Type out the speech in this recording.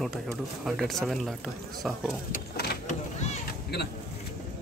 107 107 lot Saaho.